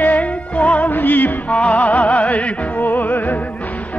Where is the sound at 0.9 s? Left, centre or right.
Left.